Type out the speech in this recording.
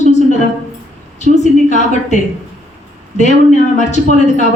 చూసుండదా? చూసింది కాబట్టే, దేవుణ్ణి ఆమె మర్చిపోలేదు కాబట్టి.